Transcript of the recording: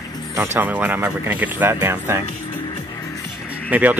Don't tell me when I'm ever going to get to that damn thing. Maybe I'll